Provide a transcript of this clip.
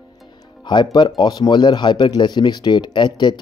Hyper osmolar hyperglycaemic state HHS।